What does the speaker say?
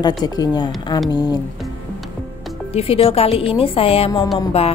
Rezekinya, amin. Di video kali ini saya mau membahas